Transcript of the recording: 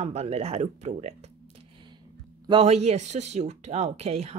Samband med det här upproret. Vad har Jesus gjort? Ja, okej.